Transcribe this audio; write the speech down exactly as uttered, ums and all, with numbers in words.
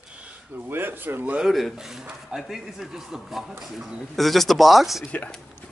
The whips are loaded. I think these are just the boxes, dude. Is it just the box? Yeah.